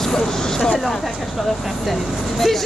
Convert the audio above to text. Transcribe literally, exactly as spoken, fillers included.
Ça fait longtemps que je parle français. C'est.